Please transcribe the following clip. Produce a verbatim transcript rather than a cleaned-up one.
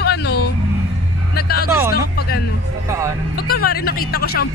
Ano, nagkakagusto Totoo, no? ako pag ano. Totoo, ano? Pag kunwari nakita ko siyang.